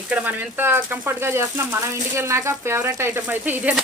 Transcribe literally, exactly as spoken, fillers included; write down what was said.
ఇక్కడ మనం ఎంత కంఫర్ట్ గా చేస్తున్నాం, మనం ఇంటికి వెళ్ళినాక ఫేవరెట్ ఐటమ్ అయితే ఇదే.